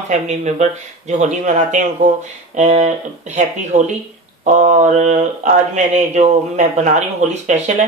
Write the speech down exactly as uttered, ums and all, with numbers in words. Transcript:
Family member जो होली मनाते हैं उनको हैप्पी होली। और आज मैंने जो मैं बना रही हूँ होली स्पेशल है।